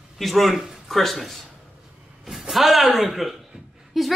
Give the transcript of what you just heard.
He's ruined Christmas. How did I ruin Christmas? He's